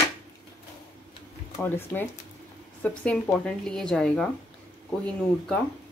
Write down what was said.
और इसमें सबसे इम्पोर्टेंटली ये जाएगा कोहिनूर का।